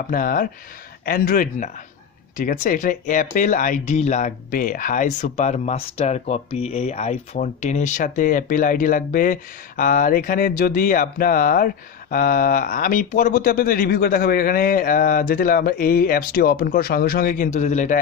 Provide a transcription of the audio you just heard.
আপনার অ্যান্ড্রয়েড না, ঠিক আছে, এটা অ্যাপেল আইডি লাগবে। High super master copy এই আইফোন 10-এর সাথে অ্যাপেল আইডি লাগবে। আর এখানে যদি আপনার আমি পরবর্তী আপনাদের রিভিউ করে দেখাবো। এখানে যেতে আমরা এই অ্যাপসটি ওপেন করার সঙ্গে সঙ্গে কিন্তু যদি এটা